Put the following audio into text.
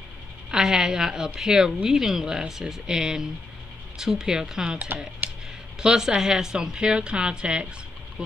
I had got a pair of reading glasses and two pair of contacts. Plus, I had some pair of contacts.